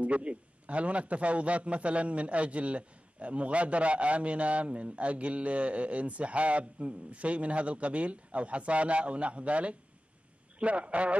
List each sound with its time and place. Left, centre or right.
0.0 s a man's voice: right